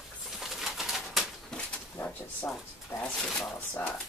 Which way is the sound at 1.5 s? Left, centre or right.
Centre.